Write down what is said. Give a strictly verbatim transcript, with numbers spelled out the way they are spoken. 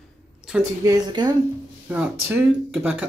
twenty years ago, part two, Gebeka.